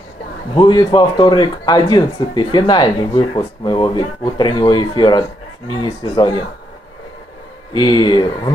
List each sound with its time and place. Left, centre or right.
0.6 s speech: centre
7.8 s speech: centre